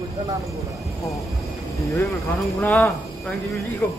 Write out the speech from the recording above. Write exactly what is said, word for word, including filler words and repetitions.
떠나는구나. 어, 이제 여행을 가는구나 라는 게 이거.